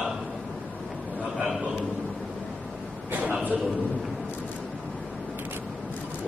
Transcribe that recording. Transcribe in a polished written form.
รับการสนับสนุน